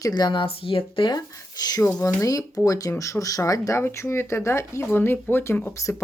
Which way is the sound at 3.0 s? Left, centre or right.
Left.